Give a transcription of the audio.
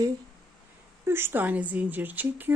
3 tane zincir çekiyorum.